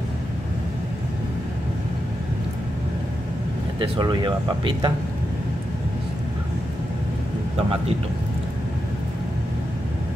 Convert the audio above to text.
Este solo lleva papita, un tomatito.